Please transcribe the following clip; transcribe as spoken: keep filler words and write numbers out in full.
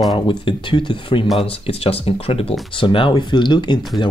Within two to three months, it's just incredible. So now if you look into their